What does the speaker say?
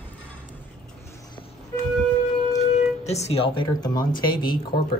This is the elevator at the Montague Corporate